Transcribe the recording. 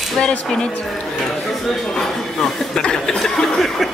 Where is spinach? No.